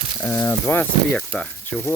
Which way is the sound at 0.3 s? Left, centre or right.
Left.